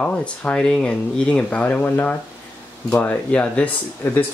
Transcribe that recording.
It's hiding and eating about and whatnot. But yeah, this